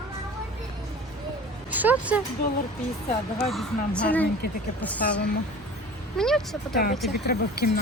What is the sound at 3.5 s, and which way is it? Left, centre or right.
A woman's voice, centre.